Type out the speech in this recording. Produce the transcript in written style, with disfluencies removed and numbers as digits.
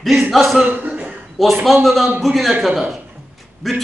Biz nasıl Osmanlı'dan bugüne kadar bütün